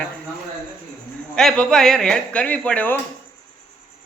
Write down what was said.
એ પપ્પા યાર, હેલ્પ કરવી પડે હો.